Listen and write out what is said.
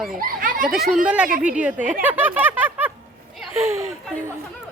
যাতে সুন্দর লাগে ভিডিওতে।